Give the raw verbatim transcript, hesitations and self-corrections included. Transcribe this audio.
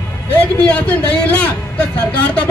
एक भी यहाँ से नहीं हिला तो सरकार तो।